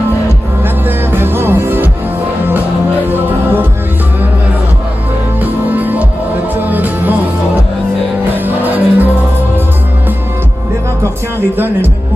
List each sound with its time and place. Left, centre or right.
0.8 s music: right
5.4 s music: right
8.5 s music: right
11.5 s music: right